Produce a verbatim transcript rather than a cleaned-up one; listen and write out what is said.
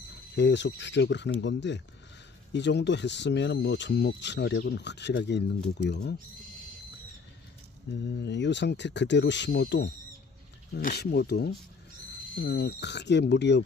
계속 추적을 하는 건데, 이 정도 했으면 뭐 접목 친화력은 확실하게 있는 거고요. 음, 이 상태 그대로 심어도, 심어도 어, 크게 무리 없.